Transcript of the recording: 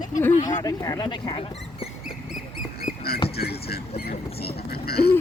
ได้แขนแล้วได้แขนแล้ว Now to his head, probably will fall back.